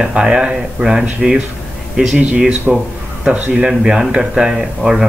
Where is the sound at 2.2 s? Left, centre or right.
Right.